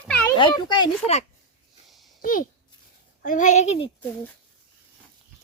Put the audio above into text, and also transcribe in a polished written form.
এই টুকাই নিচে রাখ। কি ওই ভাই একই দিচ্ছে।